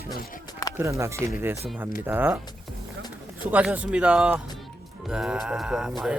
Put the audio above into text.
그런 낚시인이 됐으면 합니다. 수고하셨습니다. 와, 많이.